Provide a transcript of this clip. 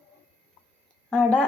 അട.